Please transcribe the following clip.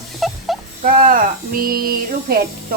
ก็มีลูกเพจ